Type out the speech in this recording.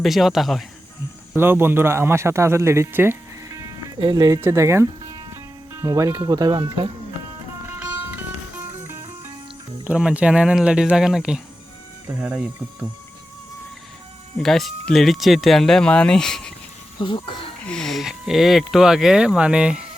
বেশি কথা হয়। হ্যালো বন্ধুরা, আমার সাথে আছে লেডিচ্ছে। এই লেডিচ্ছে দেখেন মোবাইলকে কোথায় বানছে। তোরা মানছে এনে এনে লেডিস জায়গা নাকি? তো হ্যাঁ, কুত্তু। গাইস, লেডিচ্ছে এতে আন্ডে মানে এ একটু আগে মানে।